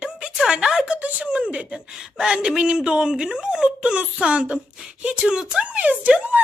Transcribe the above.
Bir tane arkadaşımın dedin. Ben de benim doğum günümü unuttunuz sandım. Hiç unutur muyuz canım?